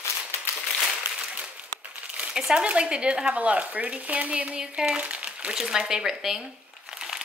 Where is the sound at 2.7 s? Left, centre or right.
Centre.